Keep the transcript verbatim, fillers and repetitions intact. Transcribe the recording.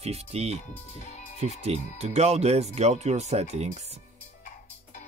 fifteen. To go this, go to your settings.